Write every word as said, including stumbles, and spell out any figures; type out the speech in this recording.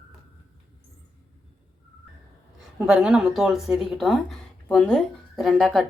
பாருங்கள், நம்ம தோல் செதுக்கிட்டோம். இப்போ வந்து ரெண்டாக கட்.